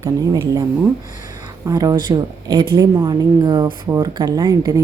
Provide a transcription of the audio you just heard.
అని వెళ్ళాము. ఆ రోజు ఎర్లీ మార్నింగ్ 4 కల్లా ఇంటి.